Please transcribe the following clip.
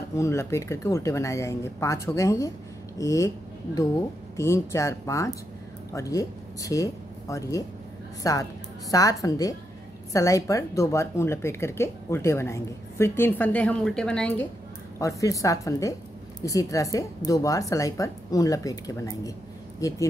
ऊन लपेट करके उल्टे बनाए जाएंगे। 5 हो गए हैं ये, 1 2 3 4 5 और ये 6 और ये 7। 7 फंदे सलाई पर 2 बार ऊन लपेट करके उल्टे बनाएंगे। फिर 3 फंदे हम उल्टे बनाएंगे और फिर 7 फंदे इसी तरह से 2 बार सलाई पर ऊन लपेट के बनाएंगे। ये 3।